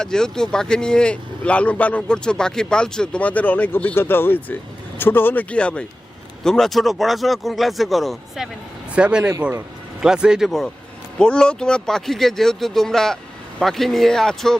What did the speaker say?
যেহেতু পাখি নিয়ে লালন পালন করছো, পাখি পালছো, তোমাদের অনেক অভিজ্ঞতা হয়েছে। ছোট হলে কি হবে, তোমরা ছোট, পড়াশোনা কোন ক্লাসে করো? 7। সেভেনে পড়ো, ক্লাস এইটে পড়ো। পড়লেও তোমরা পাখিকে, যেহেতু তোমরা পাখি নিয়ে আছো।